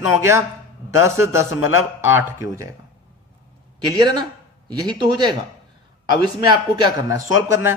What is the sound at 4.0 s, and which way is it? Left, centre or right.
A man's voice, centre.